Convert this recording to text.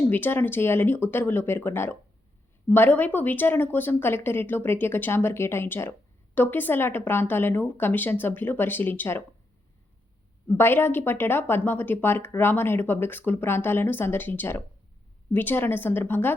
విచారణ చేయాలని ఉత్తర్వుల్లో పేర్కొన్నారు. మరోవైపు విచారణ కోసం కలెక్టరేట్లో ప్రత్యేక ఛాంబర్ కేటాయించారు. తొక్కిసలాట ప్రాంతాలను కమిషన్ సభ్యులు పరిశీలించారు. Bairagipattada, Padmavathi park, Ramanaidu public school ప్రాంతాలను సందర్శించారు. విచారణ సందర్భంగా.